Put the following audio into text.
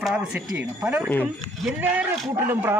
പ്രാവ് സെറ്റ് ചെയ്യണം. പലർക്കും എല്ലാവരുടെ കൂട്ടിലും പ്രാവ്.